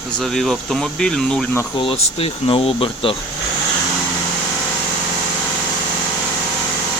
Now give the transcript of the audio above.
Завів автомобіль, 0 на холостих, на обертах.